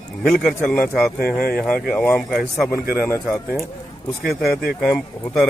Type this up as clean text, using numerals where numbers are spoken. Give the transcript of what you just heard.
मिलकर चलना चाहते हैं, यहाँ के अवाम का हिस्सा बनकर रहना चाहते हैं। उसके तहत ये कैंप होता।